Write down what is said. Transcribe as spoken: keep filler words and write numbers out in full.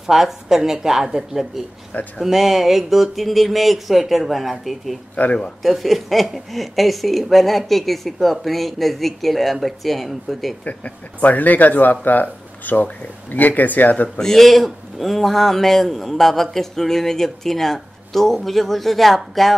Fast करने का आदत लग गई। अच्छा। तो मैं एक दो तीन दिन में एक स्वेटर बनाती थी। अरे वाह। तो फिर मैं ऐसे ही बना के किसी को, अपने नज़दीक के बच्चे हैं उनको देती। पढ़ने का जो आपका शौक है, ये कैसे आदत पड़ी? ये वहाँ मैं बाबा के स्टूडियो में जब थी ना, तो मुझे बोलते थे आप क्या।